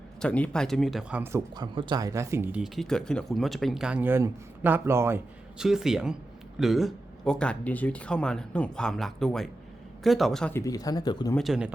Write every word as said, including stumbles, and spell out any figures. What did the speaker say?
จากนี้ไปจะมีแต่ความสุขความเข้าใจและสิ่งดีๆที่เกิดขึ้นกับคุณไม่ว่าจะเป็นการเงินลาภลอย ชื่อเสียง หรือโอกาสดีในชีวิตที่เข้ามาเรื่องของความรักด้วย ก็เลยตอบว่าชาวราศีพิจิกท่านถ้าเกิดคุณยังไม่เจอใน